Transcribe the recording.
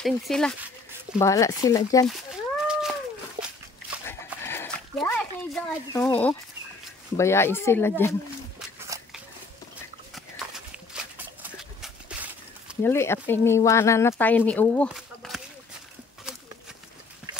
Sila. Bahala sila dyan. Oo. Bayai sila dyan. Yali, at iniwanan na tayo ni Uwo.